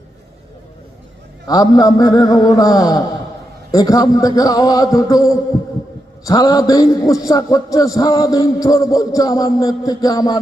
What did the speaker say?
আমরা মেনে নেব না। এখান থেকে আওয়াজ উঠুক। সারাদিন কুৎসা করছে, সারাদিন চোর বলছে আমার নেত্রীকে, আমার।